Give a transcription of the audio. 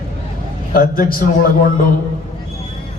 ಅಧ್ಯಕ್ಷರು ಒಳಗೊಂಡು.